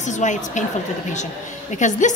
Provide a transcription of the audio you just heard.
This is why it's painful to the patient, because this